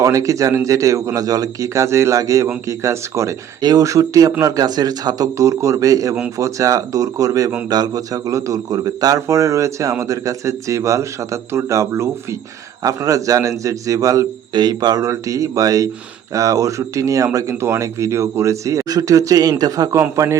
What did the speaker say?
অনেকেই জানেন যে টেবুকোনাজল কি কাজে লাগে এবং কি কাজ করে। এই ওষুধটি আপনার গাছের ছাতক দূর করবে এবং পচা দূর করবে এবং ডাল পচাগুলো দূর করবে। তারপরে রয়েছে আমাদের কাছে জেবাল 77 WP। আপনারা জানেন যে জেবাল এই পাউডারটি বা এই ওষুধটি নিয়ে আমরা কিন্তু অনেক ভিডিও করেছি। ওষুধটি হচ্ছে ইন্টাফা কোম্পানির।